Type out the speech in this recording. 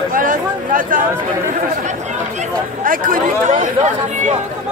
Voilà, Nathan. Incognito.